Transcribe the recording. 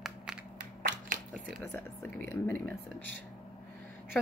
Let's see what it says. I'll give you a mini message.